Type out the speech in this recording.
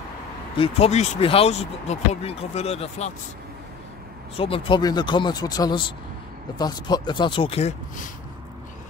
They probably used to be houses, but they've probably been converted to flats. Someone probably in the comments will tell us if that's okay.